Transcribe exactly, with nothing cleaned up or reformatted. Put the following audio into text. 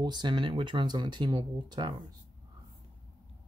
SIM in it, which runs on the T-Mobile towers.